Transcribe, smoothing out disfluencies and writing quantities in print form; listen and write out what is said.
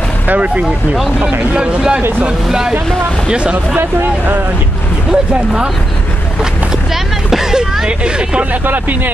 Everything new. Okay. Yes, sir. Battery, yeah. Dove Gemma? Gemma. E con la.